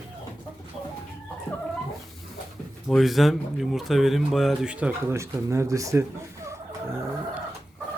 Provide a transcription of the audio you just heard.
O yüzden yumurta verimi bayağı düştü arkadaşlar. Neredeyse.